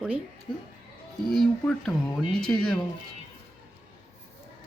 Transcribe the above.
করি। এই উপরেরটা ভাঙো, নিচে যায় ভাঙো।